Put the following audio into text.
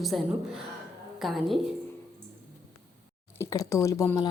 చూశాను. కానీ ఇక్కడ తోలుబొమ్మల.